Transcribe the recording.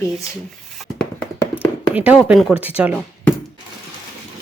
পেয়েছি। এটা ওপেন করছি, চলো।